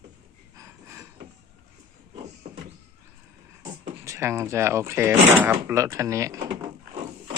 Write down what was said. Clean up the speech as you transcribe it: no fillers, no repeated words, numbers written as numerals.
ช่างจะโอเคป่ะครับรถคันนี้